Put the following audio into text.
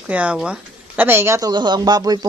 Kuyawa. Lami nga to gaho ang baboy po.